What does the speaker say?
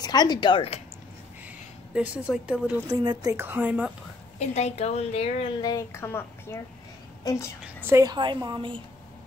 It's kind of dark. This is like the little thing that they climb up. And they go in there and they come up here. And say hi, Mommy.